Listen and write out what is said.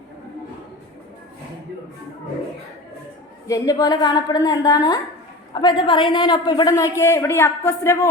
Gel പോലെ കാണപ്പെടുന്ന എന്താണ്? അപ്പോൾ ഇത് പറയുന്നതിനൊപ്പം ഇവിടെ നോക്കിയേ, ഇവിടെ ഈ അക്വസ് ദ്രവം.